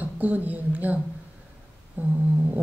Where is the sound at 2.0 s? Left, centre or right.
Right.